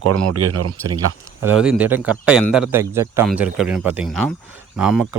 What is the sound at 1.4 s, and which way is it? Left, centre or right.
Speech, centre.